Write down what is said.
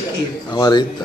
Chi? A Maretta.